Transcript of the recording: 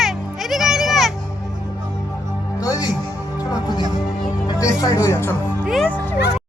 এদিকে এদিকে। তৈরি, চলো একটু দেখি, টেস্ট রাইড হয়ে যাক, চলো।